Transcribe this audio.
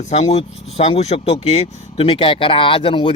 सांगू शकतो की तुम्ही काय करा, आज आणि उद्या.